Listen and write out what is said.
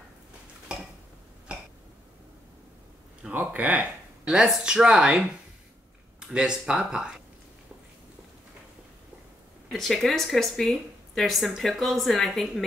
Okay, let's try this pot pie. The chicken is crispy. There's some pickles and I think